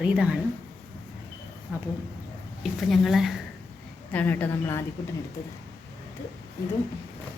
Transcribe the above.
ഇതാണ്. അപ്പോൾ ഇപ്പം ഞങ്ങൾ ഇതാണ് കേട്ടോ നമ്മൾ ആദ്യക്കൂട്ടൻ എടുത്തത്. ഇതും.